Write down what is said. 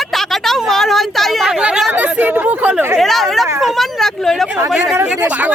টাকাটাও মার হয়, তাই সিট বুক হলো। এরা প্রমাণ রাখলো, এরা প্রমাণ রাখলো।